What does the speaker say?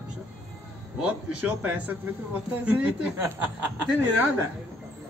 Вот еще 500 метров, вот это, извините. Это не надо.